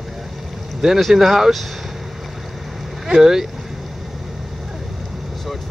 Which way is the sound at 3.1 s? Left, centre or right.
Centre.